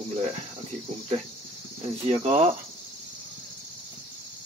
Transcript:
Kum leh a thih kum te a inziak a.